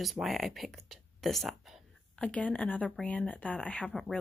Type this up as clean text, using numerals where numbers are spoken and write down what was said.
Is why I picked this up. Again, another brand that I haven't really